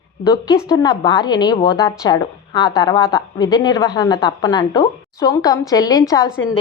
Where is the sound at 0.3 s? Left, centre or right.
Centre.